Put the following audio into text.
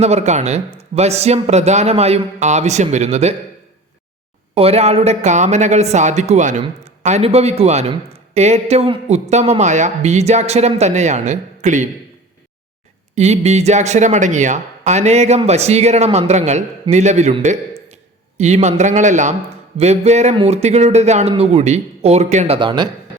വർക്കാണ് വശ്യം പ്രധാനമായും ആവശ്യം വരുന്നത്. ഒരാളുടെ കാമനകൾ സാധിക്കുവാനും അനുഭവിക്കുവാനും ഏറ്റവും ഉത്തമമായ ബീജാക്ഷരം തന്നെയാണ് ക്ലീം. ഈ ബീജാക്ഷരമടങ്ങിയ അനേകം വശീകരണ മന്ത്രങ്ങൾ നിലവിലുണ്ട്. ഈ മന്ത്രങ്ങളെല്ലാം വെവ്വേറെ മൂർത്തികളുടേതാണെന്നുകൂടി ഓർക്കേണ്ടതാണ്.